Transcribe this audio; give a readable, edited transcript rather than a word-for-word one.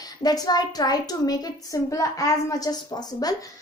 That's why I try to make it simpler as much as possible.